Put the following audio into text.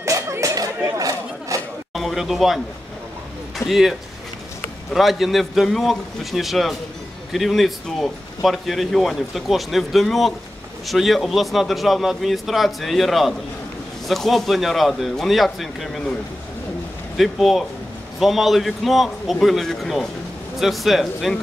Самоврядування. І раді невдомьок, точніше, керівництву партії регіонів також невдомьок, що є обласна державна адміністрація, є рада. Захоплення ради, вони як це інкримінують? Типу, зламали вікно, побили вікно. Це все. Це.